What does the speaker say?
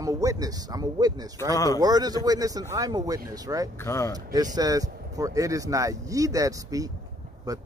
A witness. I'm a witness, right? The word is a witness and I'm a witness, right? Con. It says, for it is not ye that speak, but